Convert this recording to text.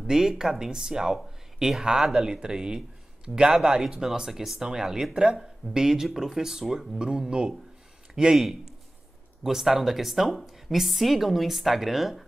Decadencial. Errada a letra E. Gabarito da nossa questão é a letra B de professor Bruno. E aí, gostaram da questão? Me sigam no Instagram,